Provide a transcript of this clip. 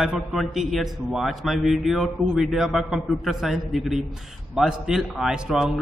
For 20 years watch my video, two video about computer science degree, but still I strongly.